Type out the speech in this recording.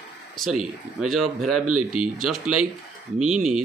Sorry, measure of variability, just like mean.